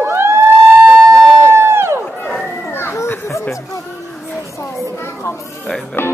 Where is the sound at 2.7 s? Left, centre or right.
Left.